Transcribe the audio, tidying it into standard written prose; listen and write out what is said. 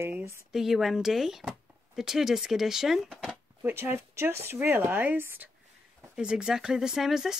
The UMD, the 2-disc edition, which I've just realised is exactly the same as this